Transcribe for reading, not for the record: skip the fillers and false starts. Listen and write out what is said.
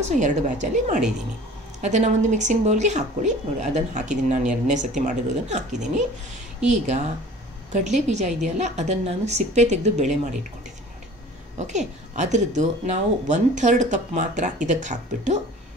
So ಎರಡು ಬ್ಯಾಚಲ್ಲಿ ಮಾಡಿದ್ದೀನಿ. ಅದನ್ನು ಒಂದು ಮಿಕ್ಸಿಂಗ್ ಬೌಲ್ಗೆ ಹಾಕ್ಕೊಳ್ಳಿ. ನೋಡಿ, ಅದನ್ನು ಹಾಕಿದ್ದೀನಿ ನಾನು, ಎರಡನೇ ಸತಿ ಮಾಡಿರೋದನ್ನು ಹಾಕಿದ್ದೀನಿ. ಈಗ ಕಡಲೆ ಬೀಜ ಇದೆಯಲ್ಲ, ಅದನ್ನು ನಾನು ಸಿಪ್ಪೆ ತೆಗೆದು ಬೇಳೆ ಮಾಡಿ ಇಟ್ಕೊಂಡಿದ್ದೀನಿ ನೋಡಿ. ಓಕೆ, ಅದರದ್ದು ನಾವು 1/3 ಕಪ್ ಮಾತ್ರ ಇದಕ್ಕೆ ಹಾಕಿಬಿಟ್ಟು.